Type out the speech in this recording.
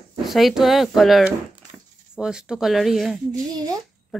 सही तो है कलर, फर्स्ट तो कलर ही है।